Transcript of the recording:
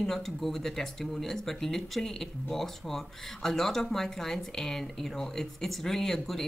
Not to go with the testimonials, but literally it works for a lot of my clients, and you know, it's really a good